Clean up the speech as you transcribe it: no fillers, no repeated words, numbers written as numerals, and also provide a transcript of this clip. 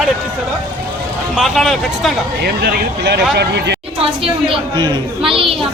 ఎట్లిస్తాడో మాట్లాడాలి ఖచ్చితంగా. ఏం జరిగింది? పిల్లాడు ఎప్పుడు అడ్మిట్ పాజిటివ్ ఉంది. మళ్ళీ.